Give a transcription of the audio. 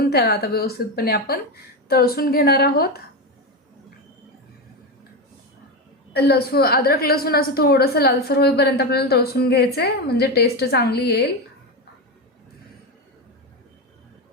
त्याला आता व्यवस्थितपणे आपण तळसून घेणार आहोत. लसूण, अद्रक लसूण असं थोडंसं लालसर होईपर्यंत आपल्याला तळसून घ्यायचे, म्हणजे टेस्ट चांगली येईल.